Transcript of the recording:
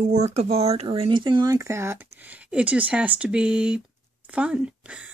Work of art or anything like that. It just has to be fun.